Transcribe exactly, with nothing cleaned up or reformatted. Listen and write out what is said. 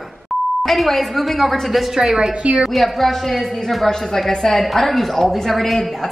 Anyways, moving over to this tray right here, we have brushes. These are brushes, like I said, I don't use all these every day. That's